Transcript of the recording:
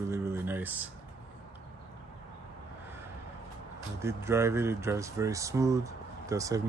Really, really nice. I did drive it, it drives very smooth. It does have